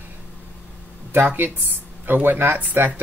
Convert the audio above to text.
dockets or whatnot stacked